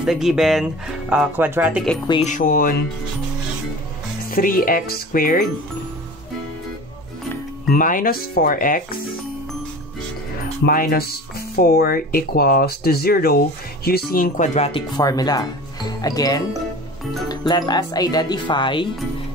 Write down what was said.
The given quadratic equation 3x squared minus 4x minus 4 equals to 0 using quadratic formula. Again, let us identify